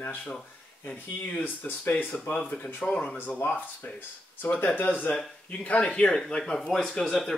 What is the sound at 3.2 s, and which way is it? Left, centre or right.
Speech, left.